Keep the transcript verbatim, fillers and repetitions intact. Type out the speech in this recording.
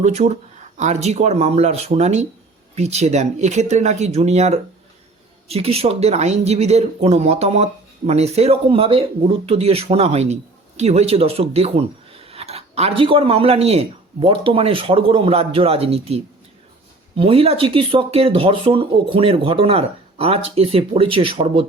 চন্দ্রচূড় আরজিকর মামলার শুনানি পিছিয়ে দেন। এক্ষেত্রে নাকি জুনিয়র চিকিৎসকদের আইনজীবীদের কোনো মতামত মানে সেই রকমভাবে গুরুত্ব দিয়ে শোনা হয়নি। কি হয়েছে দর্শক দেখুন। আরজিকর মামলা নিয়ে বর্তমানে সরগরম রাজ্য রাজনীতি। মহিলা চিকিৎসকের ধর্ষণ ও খুনের ঘটনার আঁচ এসে পড়েছে সর্বত্র।